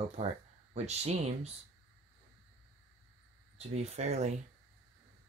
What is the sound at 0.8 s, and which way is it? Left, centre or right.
Speech, right.